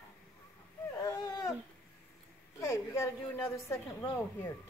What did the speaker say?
Okay, we got to do another second row here.